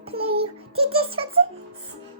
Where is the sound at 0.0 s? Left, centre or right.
Centre.